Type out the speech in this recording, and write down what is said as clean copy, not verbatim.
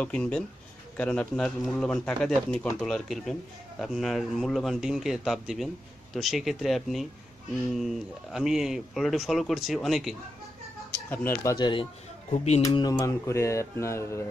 কিনবেন, কারণ আপনার মূল্যবান টাকা দিয়ে আপনি কন্ট্রোলার কিনবেন, আপনার মূল্যবান ডিমকে তাপ দিবেন। তো সেক্ষেত্রে আপনি, আমি অলরেডি ফলো করছি অনেকেই আপনার বাজারে খুবই নিম্নমান করে আপনার।